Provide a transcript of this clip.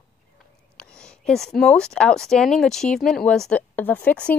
His most outstanding achievement was the fixing